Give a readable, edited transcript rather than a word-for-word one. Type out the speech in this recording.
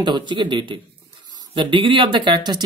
হচ্ছে কি dated. The degree of the characteristic.